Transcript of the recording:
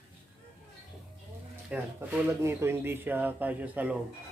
Ayan, katulad nito, hindi siya kasya sa loob.